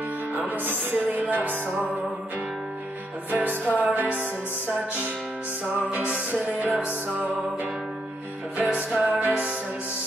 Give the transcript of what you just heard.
I'm a silly love song, a verse, chorus, and such song, a silly love song, a verse, chorus, and